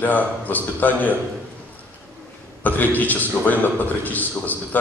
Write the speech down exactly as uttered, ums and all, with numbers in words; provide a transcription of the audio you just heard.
Для воспитания патриотического, военно-патриотического воспитания.